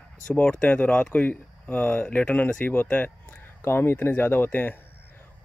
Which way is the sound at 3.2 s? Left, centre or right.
Left.